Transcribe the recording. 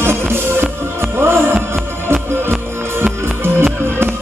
โอ้ย